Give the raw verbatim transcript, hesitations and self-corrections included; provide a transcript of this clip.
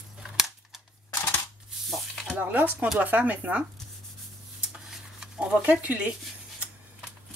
Bon, alors là, ce qu'on doit faire maintenant, on va calculer.